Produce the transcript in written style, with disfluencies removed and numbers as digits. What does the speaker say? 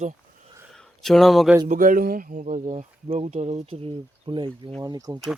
તો ચણામાં ગાઈસ બગાડ્યું હે. હું પાછો બ્લોગ ઉતારતા ઉતરી ભૂલાઈ ગયો. હું આની કહું ચેક.